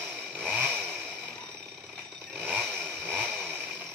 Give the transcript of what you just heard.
(no speech)